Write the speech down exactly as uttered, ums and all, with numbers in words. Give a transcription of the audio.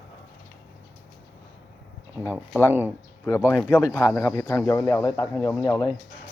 ครับกำลังเผื่อบ่ให้เพี้ยวไปผ่านนะครับเฮ็ดครั้งเดียวแล้วเลยตัดครั้งเดียวมันแล้วเลย